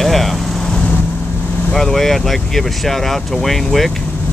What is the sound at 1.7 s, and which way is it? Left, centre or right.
Vehicle, centre.